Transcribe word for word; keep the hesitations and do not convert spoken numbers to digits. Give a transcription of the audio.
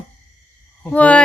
โอ้โห